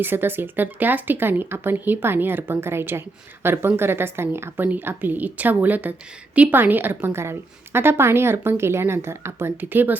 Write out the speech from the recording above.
दिसत असेल तर त्याच ठिकाणी आपण ही पाणी अर्पण करायची आहे. अर्पण करत असताना आपण आपली इच्छा बोलतच ती पाणी अर्पण करावी. आता पाणी अर्पण केल्यानंतर आपण तिथे बसून.